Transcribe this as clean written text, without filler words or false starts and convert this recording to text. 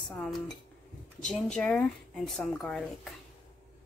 Some ginger and some garlic.